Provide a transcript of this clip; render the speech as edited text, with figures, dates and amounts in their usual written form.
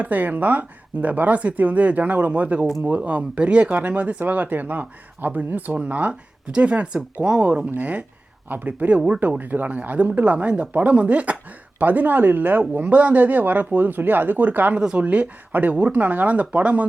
சிவகார்த்திகேயன் தான் இந்த பராசக்தி வந்து ஜனங்களோட முகத்துக்கு பெரிய காரணமே வந்து சிவகார்த்திகேயன் தான் அப்படின்னு சொன்னால் விஜய் ஃபேன்ஸுக்கு கோவம் வரும்னு அப்படி பெரிய உருட்டை விட்டுட்டு இருக்கானுங்க. அது மட்டும் இல்லாமல் இந்த படம் வந்து 14 இல்லை 9ஆம் தேதியே வரப்போகுதுன்னு சொல்லி அதுக்கு ஒரு காரணத்தை சொல்லி அப்படியே உருட்டுனானுங்க. ஆனால் அந்த படம் வந்து